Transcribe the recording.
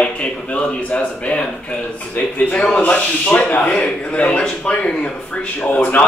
Capabilities as a band because they only let you play the gig, and they don't let you play any of the free shit. Oh, not.